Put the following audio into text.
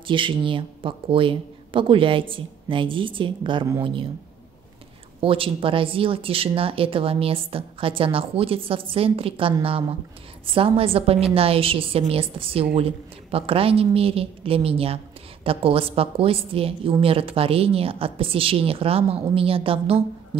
В тишине, покое. Погуляйте, найдите гармонию. Очень поразила тишина этого места, хотя находится в центре Каннама. Самое запоминающееся место в Сеуле, по крайней мере для меня. Такого спокойствия и умиротворения от посещения храма у меня давно не